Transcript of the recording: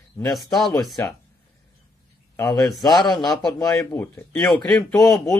Не сталося. Але зараз напад має бути. І окрім того, було.